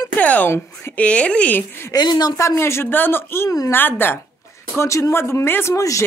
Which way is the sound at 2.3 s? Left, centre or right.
Left.